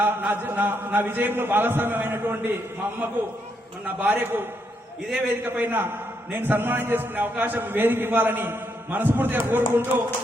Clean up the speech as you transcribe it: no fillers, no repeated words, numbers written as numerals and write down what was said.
నా విజయంలో భాగస్వామ్యమైనటువంటి మా అమ్మకు, నా భార్యకు ఇదే వేదిక పైన నేను సన్మానం చేసుకునే అవకాశం వేదిక ఇవ్వాలని మనస్ఫూర్తిగా కోరుకుంటూ.